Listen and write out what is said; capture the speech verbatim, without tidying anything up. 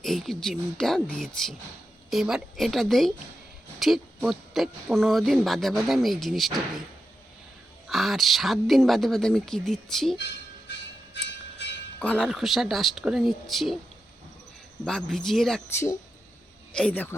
এই জিমটা দিয়েছি। এবার এটা দেই ঠিক প্রত্যেক পনেরো দিন বাদে বাদে আমি এই জিনিসটা দিই। আর সাত দিন বাদে বাদে আমি কী দিচ্ছি, কলার খোসা ডাস্ট করে নিচ্ছি বা ভিজিয়ে রাখছি। এই দেখো।